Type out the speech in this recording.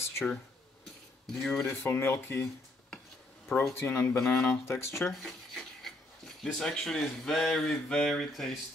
Texture, beautiful milky protein and banana texture. This actually is very, very tasty.